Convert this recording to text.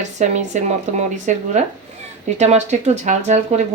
চামচের মতো মরিচের গুঁড়া। রিটা মাছটা একটু ঝাল ঝাল করে।